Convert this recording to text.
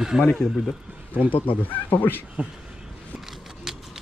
Маленький будет, да? Вон тот надо побольше.